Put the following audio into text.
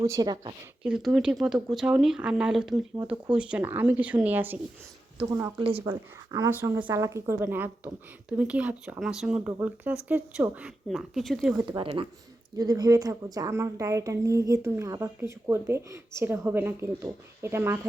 গুছিয়ে রাখা, কিন্তু তুমি ঠিক মতো গুছাওনি, আর নাহলে তুমি ঠিক মতো খুঁজছো না, আমি কিছু নিয়ে আসিনি। তখন অখিলেশ বলে, আমার সঙ্গে চালাকি করবে না একদম। তুমি কি ভাবছো আমার সঙ্গে ডবল ক্লাস খেলছো? না, কিছুতেই হতে পারে না। যদি ভেবে থাকো যে আমার ডায়েরিটা নিয়ে গিয়ে তুমি আবার কিছু করবে, সেটা হবে না কিন্তু, এটা মাথায়।